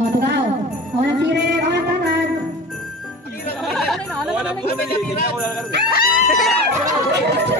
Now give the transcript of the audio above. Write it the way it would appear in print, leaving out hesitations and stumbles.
Tugaw. Awan siren, awan tanad. Wala po.